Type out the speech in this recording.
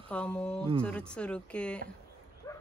Ka mō turuturuki.